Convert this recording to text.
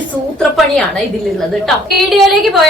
സൂത്രപ്പണിയാണ് ഇതിലുള്ളത് കേട്ടോ. വീഡിയോയിലേക്ക് പോയ.